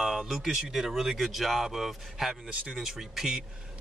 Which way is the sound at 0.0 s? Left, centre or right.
Centre.